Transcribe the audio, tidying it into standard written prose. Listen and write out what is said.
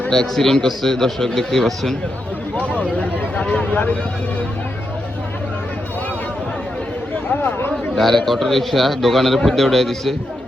Accident করছে দর্শক, দেখতেই পাচ্ছেন। Direct auto rickshaw দোকানের উপর দিয়ে উঠাই দিছে।